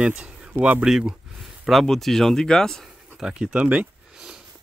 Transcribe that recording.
O abrigo para botijão de gás, tá aqui também.